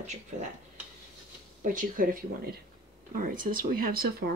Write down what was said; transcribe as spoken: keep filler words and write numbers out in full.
For that, but you could if you wanted. All right, so that's what we have so far.